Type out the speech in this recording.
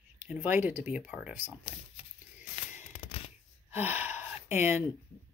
Invited to be a part of something. And